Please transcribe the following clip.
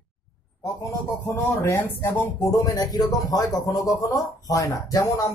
কখনো কখনো রেঞ্জ এবং কোডোমেন একই রকম হয়, কখনো কখনো হয় না। যেমন।